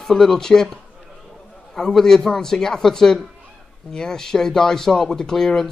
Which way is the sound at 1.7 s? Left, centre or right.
Centre.